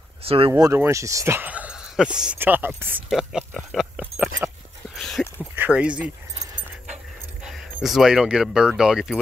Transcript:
So reward her when she stops. Crazy. This is why you don't get a bird dog if you